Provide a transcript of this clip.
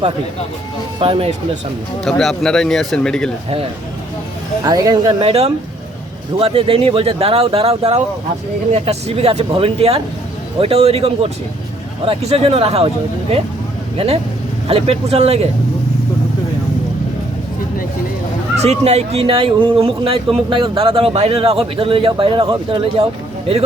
পাখি প্রাইমারি স্কুলের সামনে। তারপরে আপনারাই নিয়ে আসছেন মেডিকেলে? হ্যাঁ। আর এখানকার ম্যাডাম ঢুকাতে দেয়নি, বলছে দাঁড়াও দাঁড়াও দাঁড়াও। আর এখানে একটা সিভিক আছে ভলেন্টিয়ার, ওইটাও এরকম করছে। ওরা কিসের জন্য রাখা হয়েছে ওদেরকে এখানে? খালি পেট পোষার লাগে। সিট নাই, কি নাই, অমুক নাই, তমুক নাই, দাঁড়া দাঁড়াও, বাইরে রাখো, ভিতরে নিয়ে যাও, বাইরে রাখো, ভিতরে নিয়ে যাও, এরকম।